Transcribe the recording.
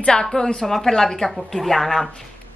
Insomma per la vita quotidiana.